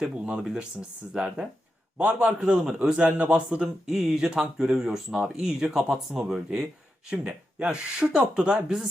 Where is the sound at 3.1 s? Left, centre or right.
Right.